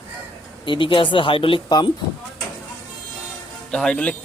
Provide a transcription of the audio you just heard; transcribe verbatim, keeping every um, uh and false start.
এদিকে আছে hydraulic pump, এটা হাইড্রোলিক।